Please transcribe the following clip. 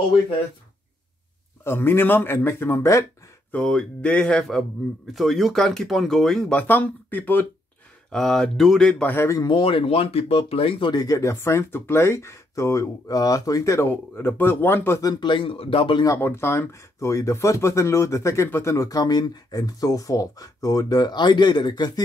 Always has a minimum and maximum bet. So they have so you can't keep on going, but some people do that by having more than one people playing, so they get their friends to play. So instead of the one person playing, doubling up all the time, so if the first person lose, the second person will come in, and so forth. So the idea is that the casino